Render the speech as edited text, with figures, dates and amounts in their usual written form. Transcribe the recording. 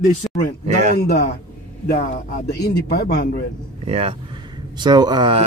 They different than the Indy 500. Yeah. So.